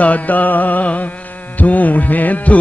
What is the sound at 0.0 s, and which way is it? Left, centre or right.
Music, left.